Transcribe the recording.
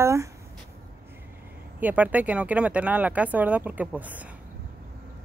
Y aparte de que no quiero meter nada a la casa, ¿verdad? Porque pues.